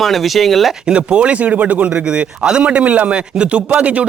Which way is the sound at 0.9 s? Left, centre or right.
Right.